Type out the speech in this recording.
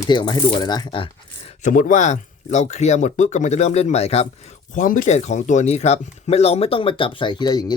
เทออกมาให้ดูเลยนะอ่ะ สมมุติว่าเราเคลียร์หมดปุ๊บกำลังจะเริ่มเล่นใหม่ครับ ความพิเศษของตัวนี้ครับเราไม่ต้องมาจับใส่ทีละอย่างนี้